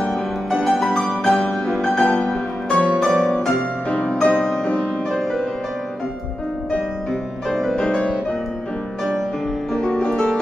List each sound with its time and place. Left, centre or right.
0.5 s music: centre
2.9 s music: centre
3.9 s music: left
7.7 s piano: centre
9.8 s music: centre